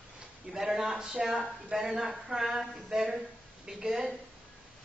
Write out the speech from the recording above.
You better not shout, you better not cry, you better be good.